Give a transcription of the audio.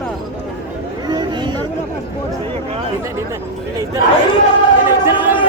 నిన్న ఇద్దరు.